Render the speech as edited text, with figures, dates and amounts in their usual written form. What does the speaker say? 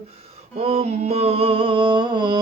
Aman.